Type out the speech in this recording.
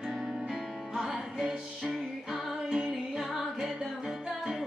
激しい愛に焼けた二人。